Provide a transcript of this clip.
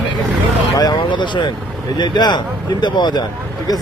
ভাই আমার কথা শোনেন, এই যে এটা কিনতে পাওয়া যায়, ঠিক আছে?